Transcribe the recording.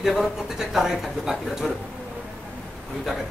Develop করতে চাই তারাই থাকবে, বাকিরা ঝরে পড়বে। আমি টাকা।